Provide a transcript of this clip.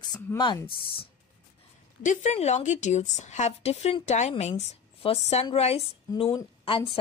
Months. Different longitudes have different timings for sunrise, noon and